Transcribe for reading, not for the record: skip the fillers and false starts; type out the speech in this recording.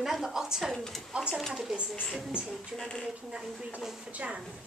Remember, Otto had a business, didn't he? Do you remember making that ingredient for jam?